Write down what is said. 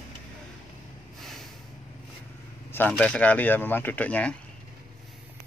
Santai sekali ya memang duduknya.